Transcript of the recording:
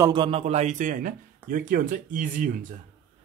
गर्नको लागि चाहिँ हैन यो के हुन्छ, इजी हुन्छ।